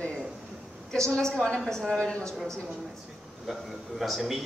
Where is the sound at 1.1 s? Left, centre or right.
Centre.